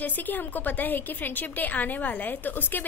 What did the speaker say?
जैसे कि हमको पता है कि फ्रेंडशिप डे आने वाला है, तो उसके